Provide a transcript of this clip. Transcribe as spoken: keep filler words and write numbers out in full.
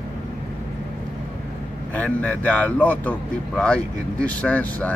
And uh, there are a lot of people, I, in this sense, I